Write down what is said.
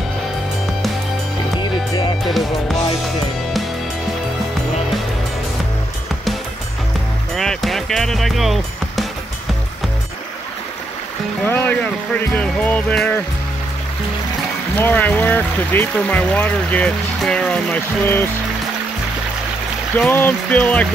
The heated jacket is a lifesaver. Love it. All right, back at it I go. Well, I got a pretty good hole there. The more I work, the deeper my water gets there on my sluice. Don't feel like